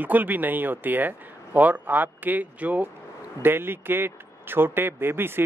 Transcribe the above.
बिल्कुल भी नहीं होती है और आपके जो डेलिकेट छोटे बेबी।